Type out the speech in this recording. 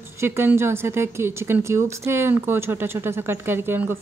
Chicken जो से थे, चिकन क्यूब्स थे, उनको छोटा छोटा सा कट करके उनको।